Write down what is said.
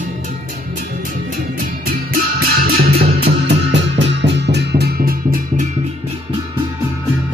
(no speech)